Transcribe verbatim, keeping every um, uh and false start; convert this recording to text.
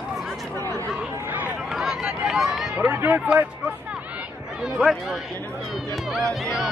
What are we doing, Fletch? Go. Fletch.